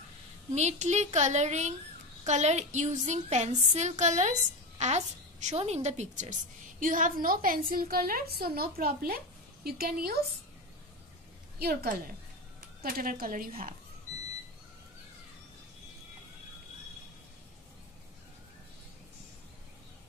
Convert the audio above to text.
Neatly color using pencil colors as shown in the pictures. You have no pencil color, so no problem. You can use your color, whatever color you have.